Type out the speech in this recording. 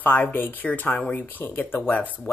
5-day cure time where you can't get the wefts wet.